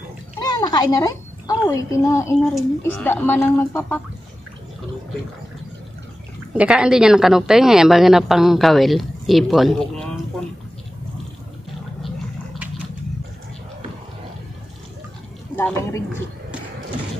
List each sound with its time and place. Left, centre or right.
0.4 s a child's voice: centre
6.5 s a woman's voice: centre
15.5 s a sound: centre